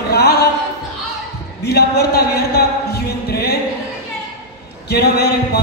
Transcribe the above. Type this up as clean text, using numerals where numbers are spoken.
Cerrada. Vi la puerta abierta y yo entré. Quiero ver en